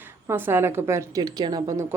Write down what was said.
മസാല ഒക്കെ പുരട്ടിയെടുക്കുകയാണ്. അപ്പോൾ ഒന്ന്.